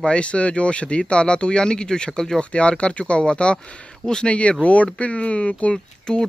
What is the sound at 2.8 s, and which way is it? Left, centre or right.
Speech, left.